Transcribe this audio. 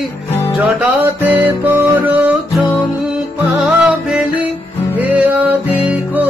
জটাতে পর চম্পা বেলি, হে আদি।